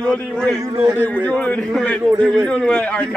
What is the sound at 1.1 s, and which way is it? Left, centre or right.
A man's voice, centre.